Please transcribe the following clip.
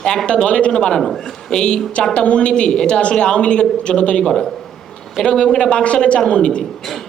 একটা দলের জন্য বানানো। এই চারটা মূলনীতি এটা আসলে আওয়ামী লীগের জন্য তৈরি করা, এটা এবং এটা বাকশালের চার মূলনীতি।